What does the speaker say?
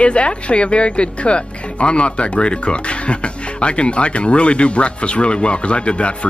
Is actually a very good cook. I'm not that great a cook. I can really do breakfast really well because I did that for